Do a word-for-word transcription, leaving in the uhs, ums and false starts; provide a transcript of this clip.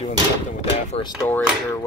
Doing something with that for a storage or